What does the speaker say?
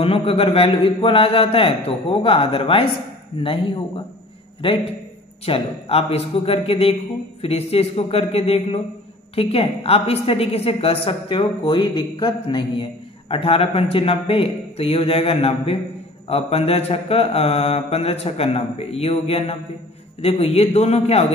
दोनों का अगर वैल्यू इक्वल आ जाता है तो होगा, अदरवाइज नहीं होगा, राइट। चलो आप इसको करके देखो, फिर इससे इसको करके देख लो, ठीक है। आप इस तरीके से कर सकते हो, कोई दिक्कत नहीं है। 18 पंचे 90, तो ये हो जाएगा 90, और 15 छक्का 90, ये हो गया 90। देखो ये दोनों क्या हो गए?